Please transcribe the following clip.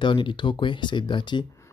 Daniel Itokwe said that.